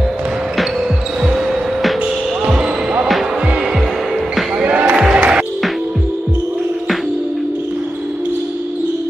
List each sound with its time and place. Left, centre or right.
1.2 s basketball bounce: centre
4.6 s music: right
4.9 s music: centre